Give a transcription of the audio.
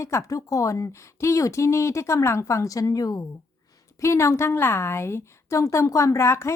กับทุกคนที่อยู่ที่นี่ที่กำลังฟังฉันอยู่ พี่น้องทั้งหลายจงเติมความรักให้